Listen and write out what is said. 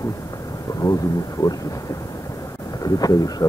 Розуму творчості. Крицевич.